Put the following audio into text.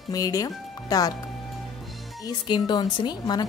Medium, dark. ఈ skin టోన్స్ని మనం